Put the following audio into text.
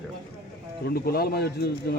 రెండు కులాల మధ్య వచ్చిన.